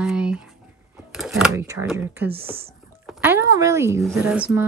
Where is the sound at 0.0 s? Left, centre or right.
Centre.